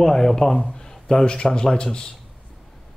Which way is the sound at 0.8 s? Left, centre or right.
Left.